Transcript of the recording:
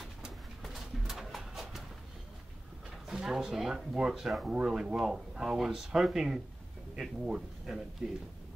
That's awesome. That works out really well. I was hoping it would, and it did.